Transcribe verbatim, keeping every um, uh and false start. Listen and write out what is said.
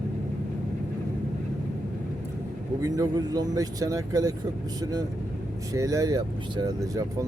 Bu bin dokuz yüz on beş Çanakkale Köprüsü'nü şeyler yapmışlar herhalde. Japon.